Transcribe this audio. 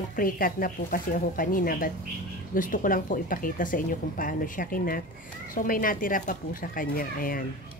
Pre-cut na po kasi ako kanina, but gusto ko lang po ipakita sa inyo kung paano siya kinat. So may natira pa po sa kanya. Ayan.